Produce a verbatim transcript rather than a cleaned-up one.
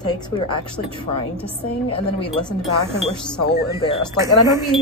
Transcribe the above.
Takes we were actually trying to sing, and then we listened back and we're so embarrassed. Like, and I don't mean